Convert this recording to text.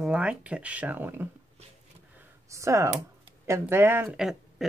Like it showing. So, and then it